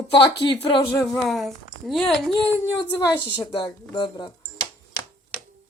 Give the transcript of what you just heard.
Chłopaki, proszę was. Nie, nie, nie odzywajcie się tak. Dobra.